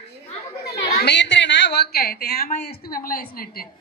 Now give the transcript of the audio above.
మీ ఇద్దరేనా? Okay, అయితే హేమ వేస్తే విమల వేసినట్టే.